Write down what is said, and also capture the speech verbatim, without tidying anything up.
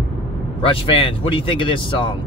Rush fans, what do you think of this song?